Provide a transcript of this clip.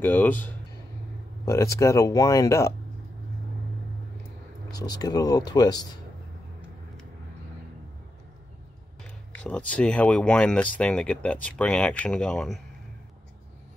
Goes, but it's got to wind up. So let's give it a little twist. So let's see how we wind this thing to get that spring action going.